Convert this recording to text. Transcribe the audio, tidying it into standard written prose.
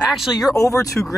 Actually, you're over 2 grand.